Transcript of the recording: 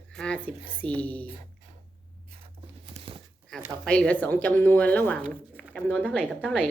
54ต่อไปเหลือ2จำนวนระหว่างจำนวนเท่าไหร่กับเท่าไหร่